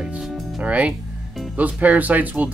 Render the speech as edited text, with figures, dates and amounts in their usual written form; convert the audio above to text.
All right? Those parasites will